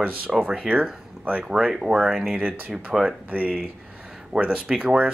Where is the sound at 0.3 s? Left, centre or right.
Centre.